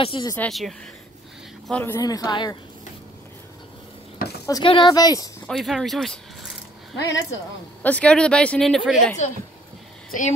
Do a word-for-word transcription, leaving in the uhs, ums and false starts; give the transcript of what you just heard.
This is a statue. I thought it was enemy fire. Let's go to our base. Oh, you found a resource. Man, that's a um. Let's go to the base and end it for today. That's a, it's a